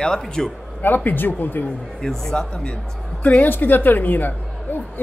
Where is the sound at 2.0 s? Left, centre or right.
Centre.